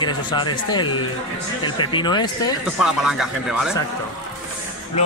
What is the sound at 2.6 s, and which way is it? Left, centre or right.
Speech, centre.